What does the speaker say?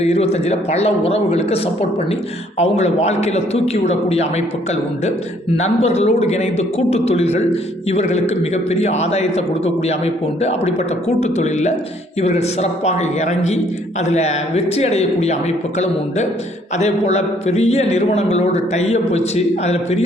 25 பல உறவுகளுக்கு சப்போர்ட் பண்ணி அவங்கள வாழ்க்கையில் தூக்கி விடக்கூடிய அமைப்புகள் உண்டு. நண்பர்களோடு இணைந்து கூட்டு தொழில்கள் இவர்களுக்கு மிகப்பெரிய ஆதாயத்தை கொடுக்கக்கூடிய அமைப்பு உண்டு. அப்படிப்பட்ட கூட்டு தொழிலில் இவர்கள் சிறப்பாக இறங்கி அதில் வெற்றி அடையக்கூடிய அமைப்புகளும் உண்டு. அதே போல் பெரிய நிறுவனங்களோடு டையப் வச்சு அதில் பெரிய